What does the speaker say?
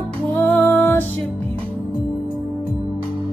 Worship you.